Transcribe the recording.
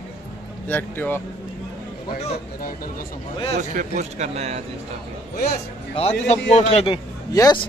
Activa. Rider का सामान post पे पोस्ट करना है आज इंस्टा पे। हाँ तो सब पोस्ट कर दूँ। यस।